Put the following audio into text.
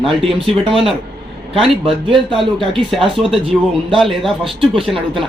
4 TMC పెట్టమన్నారు. కానీ బద్వేల్ తాలూకాకి శాశ్వత జీవో ఉందా లేదా ఫస్ట్ క్వశ్చన్ అడుగుతున్నా.